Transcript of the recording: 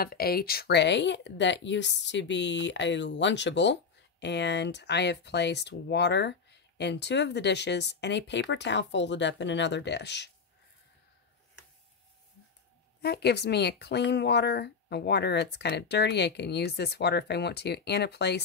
A tray that used to be a Lunchable, and I have placed water in two of the dishes and a paper towel folded up in another dish. That gives me a clean water, a water that's kind of dirty. I can use this water if I want to, and a place.